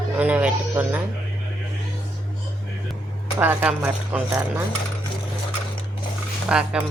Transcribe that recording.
నూనె పెట్టుకున్నా, పాకం పట్టుకుంటాను. పాకం.